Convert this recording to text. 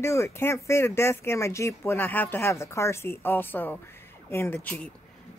Do it. Can't fit a desk in my Jeep when I have to have the car seat also in the Jeep.